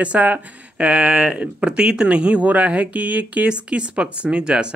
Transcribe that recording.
ऐसा प्रतीत नहीं हो रहा है कि ये केस किस पक्ष में जा सकता।